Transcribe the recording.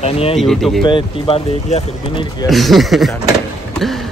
नहीं है, यूट्यूब पे इतनी बार देख लिया फिर भी नहीं किया।